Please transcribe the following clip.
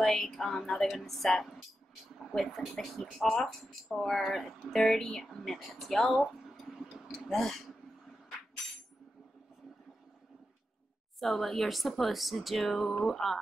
Like, now they're gonna set with the heat off for 30 minutes, y'all. So what you're supposed to do,